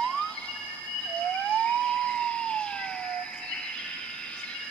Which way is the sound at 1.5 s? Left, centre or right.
Left.